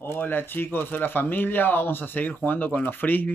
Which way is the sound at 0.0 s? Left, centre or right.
Left.